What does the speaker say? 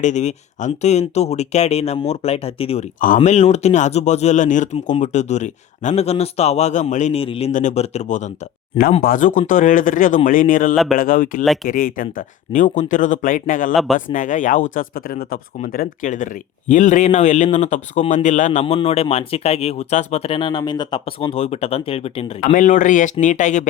ಮಾಡಿದೀವಿ. ಅಂತೂ ಇಂತೂ ಹುಡುಕ್ಯಾಡಿ ನಮ್ಮೂರ್ ಫ್ಲೈಟ್ ಹತ್ತಿದೀವಿ ರೀ. ಆಮೇಲೆ ನೋಡ್ತೀನಿ, ಆಜು ಬಾಜು ಎಲ್ಲ ನೀರು ತುಂಬ್ಕೊಂಡ್ಬಿಟ್ಟಿದ್ದು ರೀ. ನನಗನ್ನಿಸ್ತು ಅವಾಗ ಮಳಿ ನೀರು ಇಲ್ಲಿಂದನೇ ಬರ್ತಿರ್ಬೋದಂತ. ನಮ್ಮ ಬಾಜು ಕುಂತವ್ರು ಹೇಳಿದ್ರಿ, ಅದು ಮಳಿ ನೀರೆಲ್ಲ, ಬೆಳಗಾವಿ ಕಿಲ್ಲ ಕೆರೆ ಐತೆ ಅಂತ. ನೀವು ಕುಂತಿರೋದು ಫ್ಲೈಟ್ನಾಗಲ್ಲ, ಬಸ್ನ್ಯಾಗ, ಯಾವ ಹುಚ್ಚಾಸ್ಪತ್ರೆಯಿಂದ ತಪ್ಸ್ಕೊಂಬಂದಿರಿ ಅಂತ ಕೇಳಿದ್ರಿ. ಇಲ್ರಿ, ನಾವು ಎಲ್ಲಿಂದನೂ ತಪ್ಸ್ಕೊಂಬಂದಿಲ್ಲ, ನಮ್ಮನ್ನ ನೋಡಿ ಮಾನಸಿಕಾಗಿ ಹುಚ್ಚಾಸ್ಪತ್ರೆನ ನಮ್ಮಿಂದ ತಪ್ಪಿಸ್ಕೊಂಡ್ ಹೋಗ್ಬಿಟ್ಟದ ಅಂತ ಹೇಳ್ಬಿಟ್ಟಿನ್ರಿ. ಆಮೇಲೆ ನೋಡ್ರಿ, ಎಷ್ಟು ನೀಟಾಗಿ.